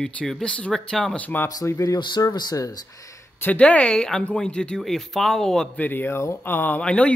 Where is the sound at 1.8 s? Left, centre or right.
Left.